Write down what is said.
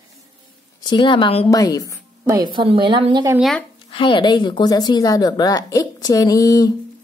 Chính là bằng 7 phần 15 nhé các em nhé. Hay ở đây thì cô sẽ suy ra được đó là x trên y.